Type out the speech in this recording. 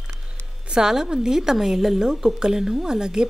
చాలామంది తమ ఇళ్లలో కుక్కలను అలాగే